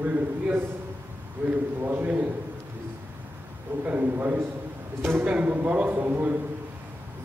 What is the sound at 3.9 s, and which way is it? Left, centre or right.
A man's voice, right.